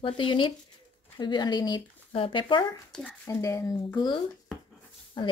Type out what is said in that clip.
What do you need? We only need paper and then glue.